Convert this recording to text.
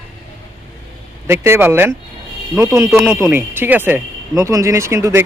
দেখতেই পারলেন, নতুন তো নতুনই, ঠিক আছে? নতুন জিনিস কিন্তু।